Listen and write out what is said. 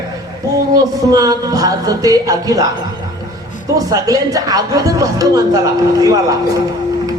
पूर्वस्मात भासते अखिला. तो सगळ्यांच्या अगोदर भासतो माणसाला, जीवाला.